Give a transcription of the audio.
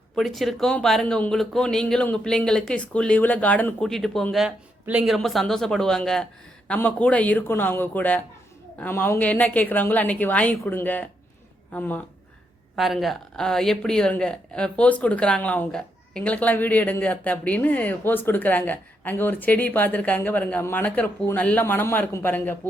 பிடிச்சிருக்கும் பாருங்கள் உங்களுக்கும். நீங்களும் உங்கள் பிள்ளைங்களுக்கு ஸ்கூல் லீவில் கார்டன் கூட்டிகிட்டு போங்க. பிள்ளைங்க ரொம்ப சந்தோஷப்படுவாங்க. நம்ம கூட இருக்கணும் அவங்க கூட. ஆமாம், அவங்க என்ன கேட்குறாங்களோ அன்றைக்கி வாங்கி கொடுங்க. ஆமாம், பாருங்கள் எப்படி வருங்க போஸ் கொடுக்குறாங்களாம் அவங்க. எங்களுக்கெல்லாம் வீடியோ எடுங்க அத்தை அப்படின்னு போஸ் கொடுக்குறாங்க. அங்கே ஒரு செடி பார்த்துருக்காங்க பாருங்க, மணக்கிற பூ நல்லா மணமாக இருக்கும் பாருங்க பூ.